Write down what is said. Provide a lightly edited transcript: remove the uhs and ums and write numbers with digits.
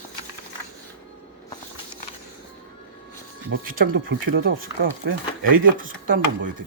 뭐 뒷장도 볼 필요도 없을 것 같고요. ADF 속도 한번 보여드릴게요.